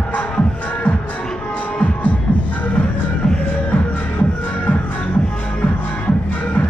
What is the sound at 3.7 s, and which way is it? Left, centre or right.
Music, left.